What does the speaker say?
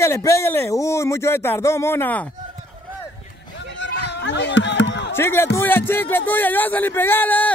Pégale, pégale. Uy, mucho se tardó, mona. Chicle tuya, Jocelyn, pegale.